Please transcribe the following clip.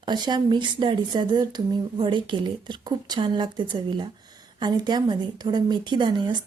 अशा मिक्स डाळीचा जर तुम्ही वडे केले तर खूप छान लागते चवीला आणि त्यामध्ये थोडं मेथी दाणे असते.